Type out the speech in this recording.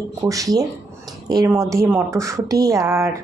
কষিয়ে এর মধ্যে মটরশুঁটি আর।